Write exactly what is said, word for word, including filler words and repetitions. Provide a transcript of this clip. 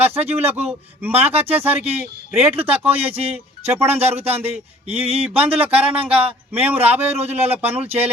కష్టజీవులకు మాకు వచ్చేసరికి రేట్లు తక్కువ చేసి చెప్పడం జరుగుతుంది. ఈ ఈ ఇబ్బందుల కారణంగా మేము రాబోయే రోజులలో పనులు చేయలేము.